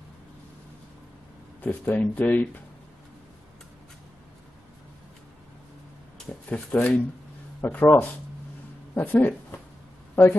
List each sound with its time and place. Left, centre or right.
1.6 s speech: left
6.5 s speech: centre